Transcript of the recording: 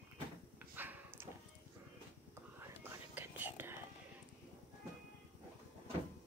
Come on, I gotta catch that.